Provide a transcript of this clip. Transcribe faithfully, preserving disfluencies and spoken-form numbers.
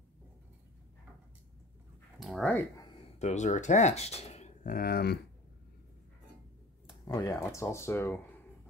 All right, those are attached. Um, oh yeah, let's also